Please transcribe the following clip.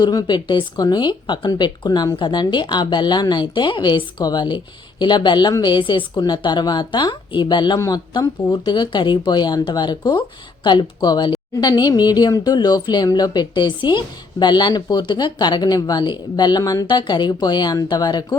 తురిమి పెట్టేసుకొని పక్కన పెట్టుకున్నాం కదండి, ఆ బెల్లాన్ని అయితే వేసుకోవాలి. ఇలా బెల్లం వేసేసుకున్న తర్వాత ఈ బెల్లం మొత్తం పూర్తిగా కరిగిపోయేంత వరకు కలుపుకోవాలి. మంటని మీడియం టు లో ఫ్లేమ్లో పెట్టేసి బెల్లాన్ని పూర్తిగా కరగనివ్వాలి. బెల్లం అంతా కరిగిపోయేంత వరకు.